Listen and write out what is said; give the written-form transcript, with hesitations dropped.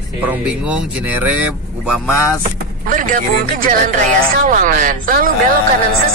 Parung Bingung, Cinere, Kubah Mas. Bergabung ke Jalan Raya Sawangan, lalu belok kanan.